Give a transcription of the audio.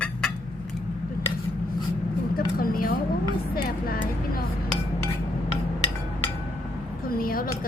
กินกับข้าวเหนียว โอ้ย แซ่บหลายพี่น้อง ข้าวเหนียวแล้วก็